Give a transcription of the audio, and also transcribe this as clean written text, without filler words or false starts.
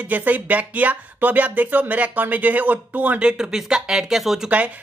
जैसे ही बैक किया तो अभी आप देख सकते हो मेरे अकाउंट में जो है वो 200 रुपीज का एड कैश हो चुका है।